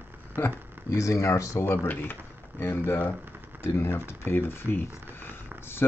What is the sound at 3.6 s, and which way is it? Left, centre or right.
Speech, left.